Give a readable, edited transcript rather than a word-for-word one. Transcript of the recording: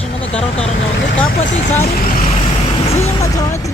గర్వకారంగా ఉంది. కాకపోతే ఈసారి సీఎంగా.